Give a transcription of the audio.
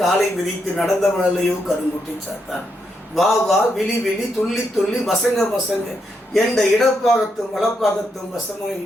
காலை மிதித்து நடந்தவனையோ கருங்குட்டி சாத்தான். வா வா விழி விழி துள்ளி துள்ளி மசங்க மசங்க என்ற இடப்பாகத்தும் வலப்பாகத்தும் வசமாய்.